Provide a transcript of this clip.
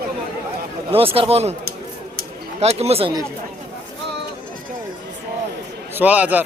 नमस्कार पाहून, काय किंमत सांगली याची? 16,000.